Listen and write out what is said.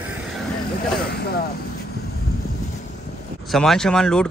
सामान शामान लोड।